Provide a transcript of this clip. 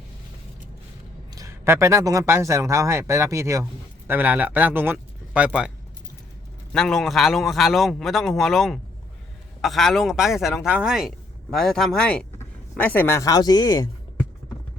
ไปไปนั่งตรงนั้นป้าจะใส่รองเท้าให้ไปรับพี่เทียวได้เวลาแล้วไปนั่งตรงนั้นปล่อยปล่อย นั่งลงเอาขาลงเอาขาลง ไม่ต้องเอาหัวลง เอาขาลงป้าจะใส่รองเท้าให้ป้าจะทำให้ ไม่ใส่หมาขาวสิ